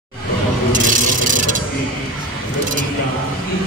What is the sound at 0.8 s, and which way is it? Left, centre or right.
Vehicle, right.